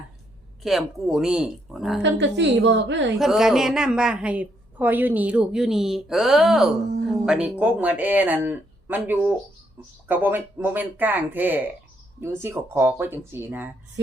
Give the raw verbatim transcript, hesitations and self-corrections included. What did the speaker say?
แคมกูนี่พุ่นนะ เพิ่นก็สี่บอกเลย เพิ่นก็แนะนำว่าให้พ่ออยู่นี่ลูกอยู่นี่ เออบัดนี้กกเหมือนแอนั่นมันอยู่ก็บ่แม่นบ่แม่นกลางแท้อยู่สิขอกๆไว้จังซี่นะ